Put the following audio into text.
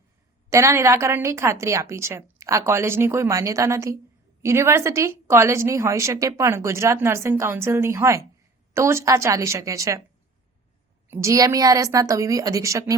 તેના નિરાકરણની ખાતરી આપી છે. આ કોલેજની કોઈ માન્યતા નથી. યુનિવર્સિટી કોલેજની હોઈ શકે, પણ ગુજરાત નર્સિંગ કાઉન્સિલની હોય તો જ આ ચાલી શકે છે. જીએમઈઆરએસના તબીબી અધિક્ષકની.